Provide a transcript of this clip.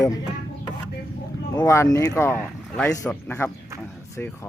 เมื่อวานนี้ก็ไลฟ์สดนะครับซื้อของ